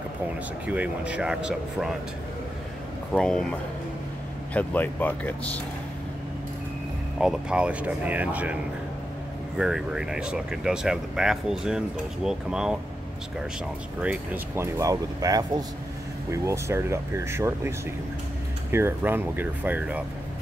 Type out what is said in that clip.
Components, the QA1 shocks up front, chrome headlight buckets, all the polished on the engine. Very, very nice looking. Does have the baffles in. Those will come out. This car sounds great. It is plenty loud with the baffles. We will start it up here shortly so you can hear it run. We'll get her fired up.